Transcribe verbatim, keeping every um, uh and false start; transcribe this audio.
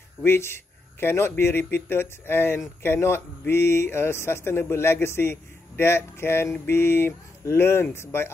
which cannot be repeated and cannot be a sustainable legacy that can be learned by.